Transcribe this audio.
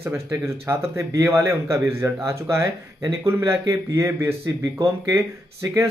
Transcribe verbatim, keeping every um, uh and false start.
Semester के जो छात्र थे बीए वाले, उनका भी रिजल्ट आ चुका है। यानी कुल मिला के BA, BSc, BCom के सेकेंड।